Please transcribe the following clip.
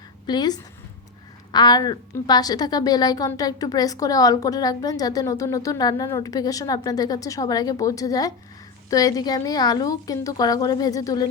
Please. আর পাশে থাকা bell আইকনটা একটু প্রেস করে অল করে রাখবেন, যাতে নতুন নতুন রান্নার নোটিফিকেশন আপনাদের কাছে সবার আগে পৌঁছে যায়। তো এদিকে আমি আলু কিন্তু কড়া করে ভেজে তুলে।